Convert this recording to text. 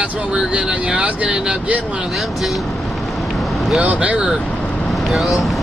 That's what we were gonna, you know, I was gonna end up getting one of them two. You know, they were, you know,